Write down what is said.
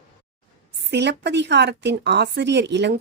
சிலப்பதிகாரத்தின் ஆசிரியர்.